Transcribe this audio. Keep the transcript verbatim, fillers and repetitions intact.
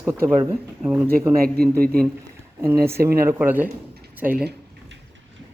করতে পারবে এবং যে কোনো একদিন দুই দিন সেমিনারও করা যায় চাইলে।